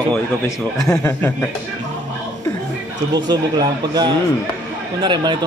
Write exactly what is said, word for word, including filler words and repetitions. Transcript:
Ako, ikaw Facebook. Subok-subok lang. Pag mm. Kunwari, manito.